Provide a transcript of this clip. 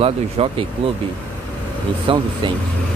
Lá do Jockey Club, em São Vicente.